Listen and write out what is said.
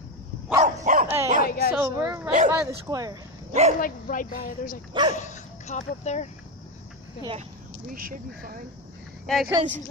Hey, Alright, guys, so we're right by the square. We're like right by it. There's like a cop up there. Yeah. We should be fine. Yeah, because.